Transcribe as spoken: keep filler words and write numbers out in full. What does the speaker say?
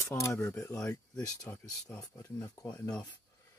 Fibre, a bit like this type of stuff, but I didn't have quite enough.